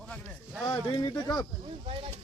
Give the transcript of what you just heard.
Do you need the cup?